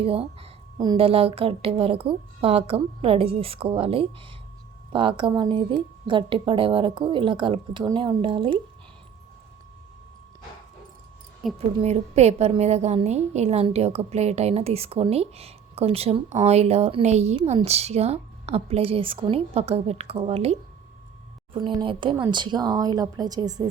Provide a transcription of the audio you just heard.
ఉండలా కట్టే వరకు పాకం రెడీ చేసుకోవాలి. పాకం అనేది గట్టి పడే వరకు ఇలా కలుపుతూనే ఉండాలి. ఇప్పుడు మీరు పేపర్ మీద కానీ ఇలాంటి ఒక ప్లేట్ అయినా తీసుకొని కొంచెం ఆయిల్, నెయ్యి మంచిగా అప్లై చేసుకొని పక్కకు పెట్టుకోవాలి. ఇప్పుడు నేనైతే మంచిగా ఆయిల్ అప్లై చేసి.